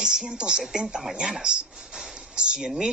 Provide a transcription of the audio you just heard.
170 mañanas. 100.000.